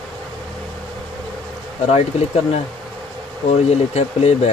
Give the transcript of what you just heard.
Right click करना है और ये लिखा है प्ले बैक।